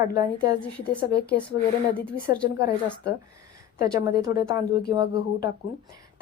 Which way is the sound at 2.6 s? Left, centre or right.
Left.